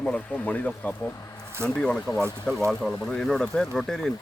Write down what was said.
வளர்ப்போம், மனிதம் காப்போம். நன்றி, வணக்கம், வாழ்த்துக்கள், வாழ்க வளமுடன். என்னோட பேர் ரொட்டேரியன்.